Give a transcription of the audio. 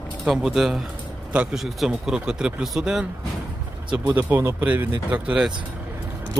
Там буде також, як в цьому коробка 3 плюс 1. Це буде повнопривідний тракторець.